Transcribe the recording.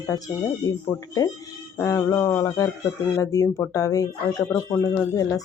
போட்டாச்சுங்க. தீபம் போட்டுட்டு அவ்வளோ அழகாக இருக்குது பார்த்தீங்களா தீபம் போட்டாவே. அதுக்கப்புறம் பொண்ணுங்க வந்து எல்லாம்.